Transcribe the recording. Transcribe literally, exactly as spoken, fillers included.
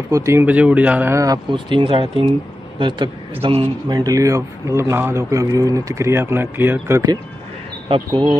आपको तीन बजे उठ जाना है। आपको तीन साढ़े तीन बजे तक एकदम मेंटली मतलब नहा धो के जो नित्य क्रिया अपना क्लियर करके आपको।